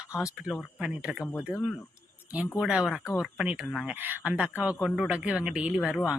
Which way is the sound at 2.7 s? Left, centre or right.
Centre.